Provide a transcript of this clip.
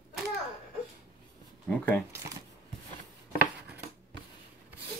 No. Okay.